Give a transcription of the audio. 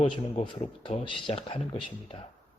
주는 것으로부터 시작하는 것입니다.